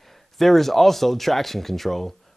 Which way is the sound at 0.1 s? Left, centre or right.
Centre.